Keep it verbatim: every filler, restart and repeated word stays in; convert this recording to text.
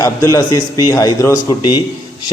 Abdul Azeez P, Hydros Kutty.